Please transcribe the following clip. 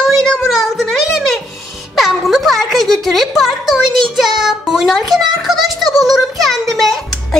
Oyun hamuru aldın öyle mi? Ben bunu parka götürüp parkta oynayacağım. Oynarken arkadaş da bulurum kendime.